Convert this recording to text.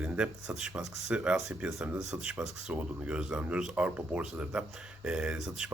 Satış baskısı ve Asya piyasalarında da satış baskısı olduğunu gözlemliyoruz. Avrupa borsaları da satış